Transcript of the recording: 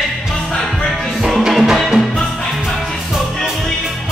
Must I break you so you'll bend? Must I cut you so you'll bleed?